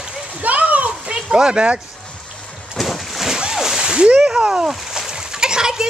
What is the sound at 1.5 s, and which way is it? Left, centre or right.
Speech, right.